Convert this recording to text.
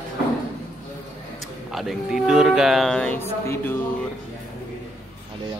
Ada yang tidur guys, tidur. Ada yang.